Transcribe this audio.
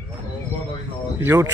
Juče.